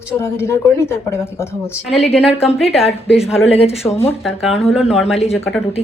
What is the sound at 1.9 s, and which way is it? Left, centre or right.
Speech, left.